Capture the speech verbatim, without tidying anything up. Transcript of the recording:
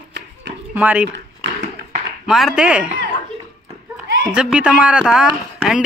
मारी मार दे, जब भी तुम्हारा था। एंड।